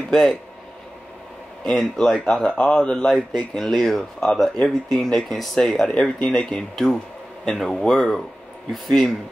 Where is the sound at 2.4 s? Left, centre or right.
Centre.